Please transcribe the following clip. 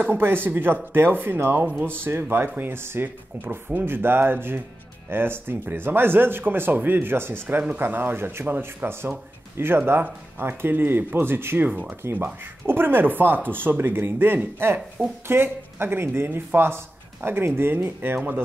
Acompanhar esse vídeo até o final, você vai conhecer com profundidade esta empresa. Mas antes de começar o vídeo, já se inscreve no canal, já ativa a notificação e já dá aquele positivo aqui embaixo. O primeiro fato sobre Grendene é o que a Grendene faz. A Grendene é uma das